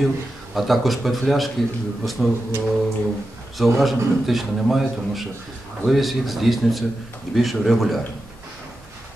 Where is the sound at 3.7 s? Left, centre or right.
Centre.